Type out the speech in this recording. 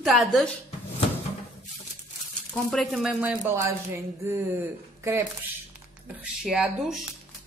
Comprei também uma embalagem de crepes recheados.